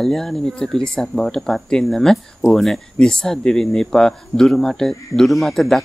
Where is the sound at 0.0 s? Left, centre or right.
Centre.